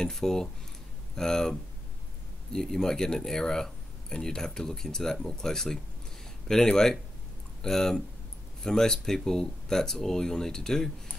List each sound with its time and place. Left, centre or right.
0.0 s speech: centre